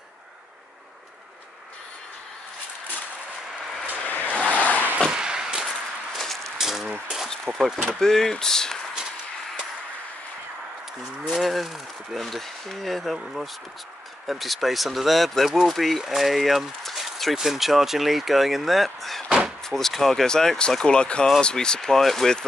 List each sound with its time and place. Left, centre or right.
4.0 s vehicle: left
4.3 s vehicle: left
5.1 s a sound: centre
6.1 s a sound: centre
7.4 s speech: centre
8.0 s speech: centre
11.3 s speech: centre
19.2 s door: centre
19.7 s speech: centre